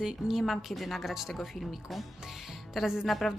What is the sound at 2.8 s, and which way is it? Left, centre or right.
Speech, centre.